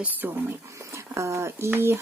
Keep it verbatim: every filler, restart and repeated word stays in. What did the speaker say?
Сьомий. І